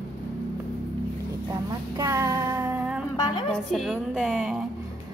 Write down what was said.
Kita makan. Ada serundeng.